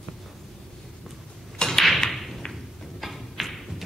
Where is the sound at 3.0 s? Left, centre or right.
Centre.